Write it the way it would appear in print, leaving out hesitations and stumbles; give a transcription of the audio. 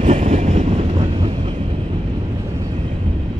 (no speech)